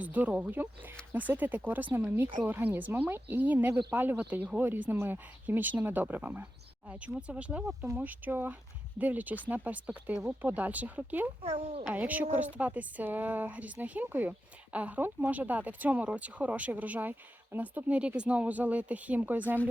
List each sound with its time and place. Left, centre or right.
0.0 s speech: right
1.9 s speech: right
2.5 s speech: right
6.8 s speech: right